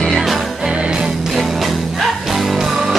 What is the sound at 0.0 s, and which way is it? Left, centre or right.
Music, centre.